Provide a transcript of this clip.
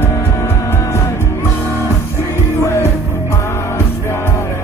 Masz siłę, masz wiarę.